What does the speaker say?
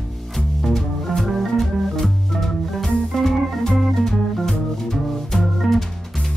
(no speech)